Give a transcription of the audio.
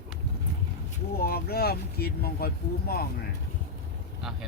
ปูออกเด้อมันกินมองคอยปูมองน่ะ อ่ะเห็น